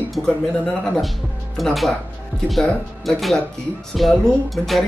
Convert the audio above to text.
Bukan mainan anak-anak. Kenapa? Kita laki-laki selalu mencari